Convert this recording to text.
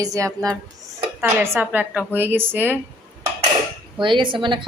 এই যে আপনার তালের চাপড়া একটা হয়ে গেছে, মানে।